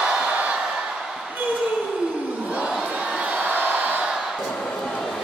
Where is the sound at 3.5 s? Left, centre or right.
Right.